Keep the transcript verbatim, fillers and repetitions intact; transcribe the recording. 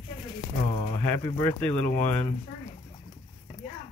Oh, happy birthday, little one. Yeah.